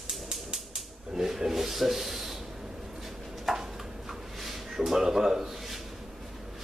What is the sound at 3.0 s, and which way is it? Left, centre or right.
Chopping, centre.